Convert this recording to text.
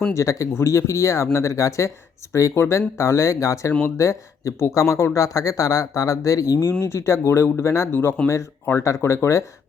যেটাকে ঘুরিয়ে ফিরিয়ে আপনাদের গাছে স্প্রে করবেন, তাহলে গাছের মধ্যে যে পোকামাকড়রা থাকে তাদের ইমিউনিটিটা গড়ে উঠবে না। দু রকমের অল্টার করে করে।